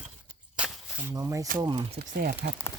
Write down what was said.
ทำหน่อไม้ส้มแซ่บๆครับ